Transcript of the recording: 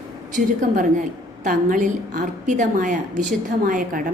ചുരുക്കം പറഞ്ഞാൽ തങ്ങളിൽ അർപ്പിതമായ വിശുദ്ധമായ കടമ.